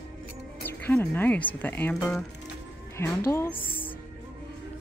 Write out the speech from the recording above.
These are kind of nice with the amber handles.